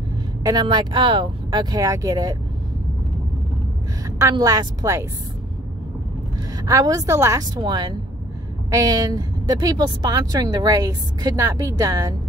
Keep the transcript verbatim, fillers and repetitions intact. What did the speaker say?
And I'm like, oh, okay, I get it. I'm last place. I was the last one, and the people sponsoring the race could not be done.